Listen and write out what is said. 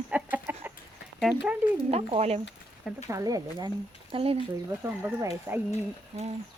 എന്താണ്ടി? എന്താ കോലം? എന്താ തള്ളയല്ലേ ഞാൻ? തള്ളേനെ. 79 വയസ്സായി.